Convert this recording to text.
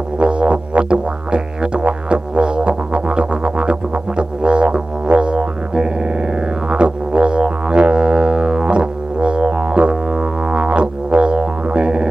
(no speech)